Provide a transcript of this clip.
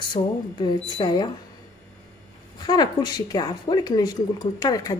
كسكسو بالتفايه، واخا راه كلشي كيعرف، ولكن جيت نقول لكم الطريقة.